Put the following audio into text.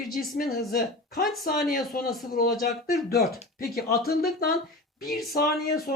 Cismin hızı kaç saniye sonra sıfır olacaktır? 4. Peki atıldıktan 1 saniye sonra.